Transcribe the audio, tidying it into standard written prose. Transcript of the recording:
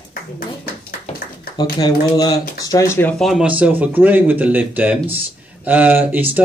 Okay, well, strangely, I find myself agreeing with the LibDems. He